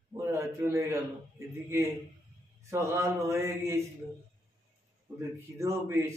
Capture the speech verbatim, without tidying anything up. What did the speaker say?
ওরা চলে গেল। এদিকে সকাল হয়ে গিয়েছিল, ওদের খিদেও পেয়েছিল।